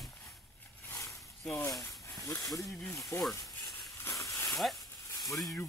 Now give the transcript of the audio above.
So, what did you do before? What? What did you do?